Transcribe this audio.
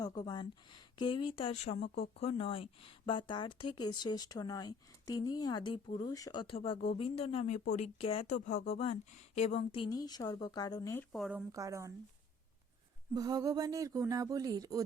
ভগবান কেউই তার সমকক্ষ নয় বা তার থেকে শ্রেষ্ঠ নয়। তিনিই আদি পুরুষ অথবা গোবিন্দ নামে পরিজ্ঞাত ভগবান এবং তিনিই সর্বকারণের পরম কারণ। ভগবানের গুণাবলীর।